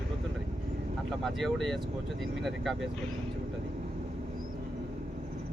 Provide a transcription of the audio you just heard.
తిరుగుతుండ్రి. అట్లా మజ్జిగ కూడా చేసుకోవచ్చు, దీని మీద రికాబ్ చేసుకోవచ్చు, మంచిగా ఉంటుంది.